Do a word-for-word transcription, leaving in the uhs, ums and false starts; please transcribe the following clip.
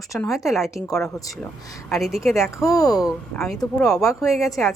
অনুষ্ঠান হয়, তাই লাইটিং করা হচ্ছিল। আর এদিকে দেখো, আমি তো পুরো অবাক হয়ে গেছি।